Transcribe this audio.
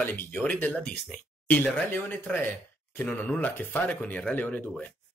Le migliori della Disney. Il Re Leone 3, che non ha nulla a che fare con il Re Leone 2.